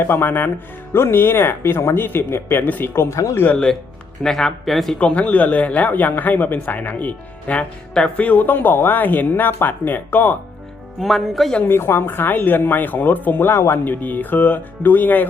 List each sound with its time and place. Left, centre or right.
0.0 s speech: left
4.2 s speech: centre
4.9 s a man's voice: left
11.0 s speech: centre
11.6 s speech: left